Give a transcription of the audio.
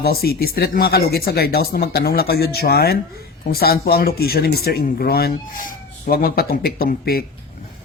City. Street, mga kalugit, sa guardhouse, no, magtanong lang kayo dyan kung saan po ang location ni Mr. Ingron. Huwag magpatumpik-tumpik.